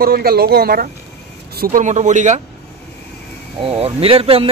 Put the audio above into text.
One का लोगो हमारा super motor body का। और मिरर पे हमने।